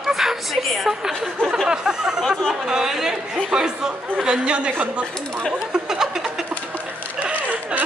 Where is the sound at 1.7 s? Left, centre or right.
Centre.